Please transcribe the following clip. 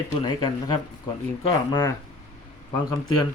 ตัวไหนกันนะครับ ก่อนอื่นก็มา ฟังคำเตือน